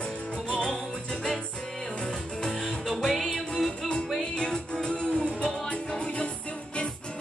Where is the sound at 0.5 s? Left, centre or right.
Left.